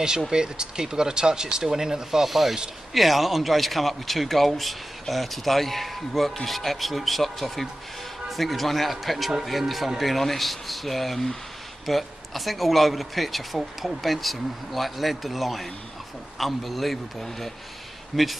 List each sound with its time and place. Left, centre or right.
0.3 s speech: right
2.2 s speech: centre